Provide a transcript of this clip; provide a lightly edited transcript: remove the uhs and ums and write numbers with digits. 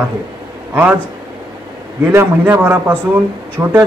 आहे. आज गेल्या महिन्याभरापासून छोट्या